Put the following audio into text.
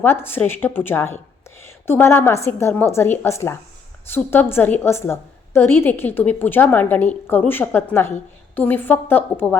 श्रेष्ठ पूजा आहे. तुम्हाला मासिक धर्म जरी असला, सूतक जरी असलं तरी देखील तुम्ही पूजा मांडणी करू शकत नाही. तुम्ही फक्त उपवास.